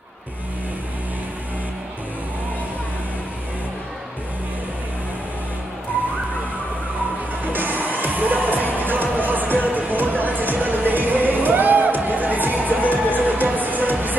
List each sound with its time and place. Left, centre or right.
7.5 s music: right